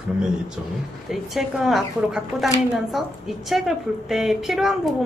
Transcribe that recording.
그런 면이 있죠. 이 책은 앞으로 갖고 다니면서 이 책을 볼 때 필요한 부분.